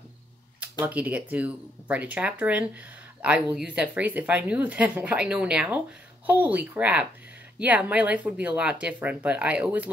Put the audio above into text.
Lucky to get to write a chapter in. I will use that phrase. If I knew then what I know now, holy crap. Yeah, my life would be a lot different, but I always